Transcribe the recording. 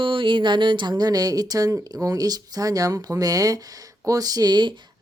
이 나는 작년에 2024년 봄에 꽃이